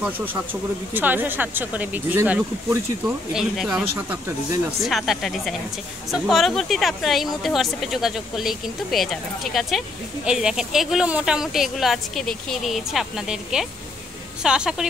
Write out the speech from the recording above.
600-700 করে বিক্রি করে। 600-700 করে বিক্রি করে। ডিজাইনগুলো খুব পরিচিত, এগুলোর ভিতরে আরো 7-8টা ডিজাইন আছে। 7-8টা ডিজাইন আছে। সো পরবর্তীতে আপনারা এই মুহূর্তে হোয়াটসঅ্যাপে যোগাযোগ করলেই কিন্তু পেয়ে যাবেন, ঠিক আছে? এই যে দেখেন, এগুলো মোটামুটি এগুলো আজকে দেখিয়ে দিয়েছি আপনাদেরকে। সো আশা করি।